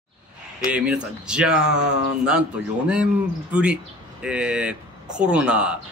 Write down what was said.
皆さん、じゃーん、なんと4年ぶり、コロナ。